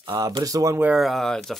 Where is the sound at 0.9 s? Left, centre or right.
Centre.